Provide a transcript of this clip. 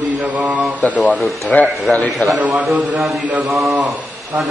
သည်၎င်း တတဝါတို့ဒရက်ဒရက်လေးထည့်လိုက် တတဝါတို့ဒရသည်၎င်း။